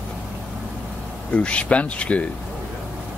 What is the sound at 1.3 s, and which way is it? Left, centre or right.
Speech, centre.